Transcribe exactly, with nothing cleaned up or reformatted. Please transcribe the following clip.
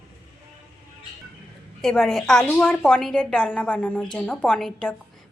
এবারে আলু আর পনিরের ডালনা বানানোর জন্য পনিরটা।